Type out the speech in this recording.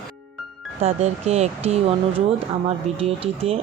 তাদেরকে একটি অনুরোধ, আমার ভিডিওটিতে।